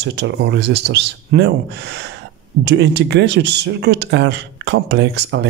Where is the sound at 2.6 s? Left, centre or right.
Right.